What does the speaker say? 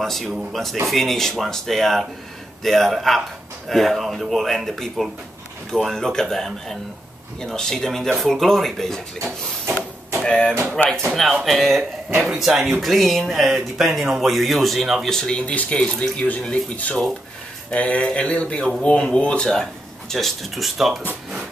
Once they finish, once they are up on the wall, and the people go and look at them and see them in their full glory, basically. Right now, every time you clean, depending on what you're using, obviously in this case using liquid soap, a little bit of warm water just to stop.